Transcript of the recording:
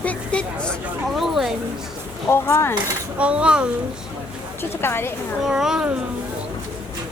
It's orange. Orange. Orange. Cuba cakap adik. Orange.